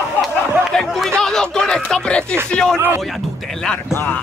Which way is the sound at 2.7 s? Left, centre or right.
Right.